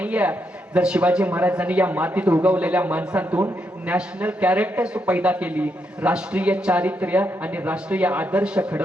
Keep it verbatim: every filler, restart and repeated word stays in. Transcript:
नाहीये. जर शिवाजी महाराजांनी या मातीत उगवलेल्या माणसांतून नॅशनल कॅरेक्टर्स पैदा केली, राष्ट्रीय चारित्र्य आणि राष्ट्रीय आदर्श घडवले.